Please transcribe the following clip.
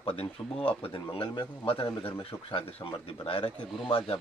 आपका दिन शुभ हो, आपका दिन मंगलमय हो। माता रानी घर में सुख शांति समृद्धि बनाए रखे। गुरु महाराज।